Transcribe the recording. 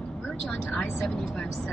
Merge onto I-75 South.